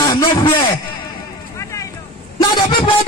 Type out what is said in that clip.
No fear. Na the people.